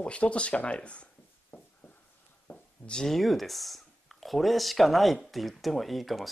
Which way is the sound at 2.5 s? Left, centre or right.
Left.